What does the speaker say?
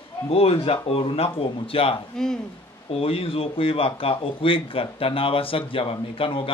Mbuuza, olunaku omukyala oyinza okwebaka, okwegatta n'abasajja bameka?